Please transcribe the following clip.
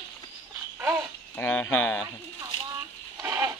อ่า